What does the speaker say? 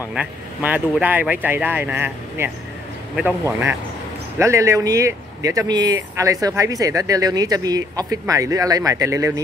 งนะมาดูได้ไว้ใจได้นะฮะเนี่ย ไม่ต้องห่วงนะฮะ แล้วเร็วๆนี้เดี๋ยวจะมีอะไรเซอร์ไพรส์พิเศษนะเร็วๆนี้จะมีออฟฟิศใหม่หรืออะไรใหม่แต่เร็วๆนี้